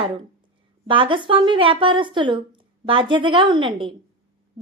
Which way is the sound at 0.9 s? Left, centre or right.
Right.